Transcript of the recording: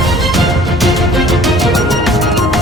(no speech)